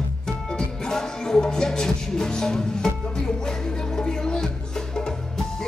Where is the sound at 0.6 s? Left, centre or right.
Centre.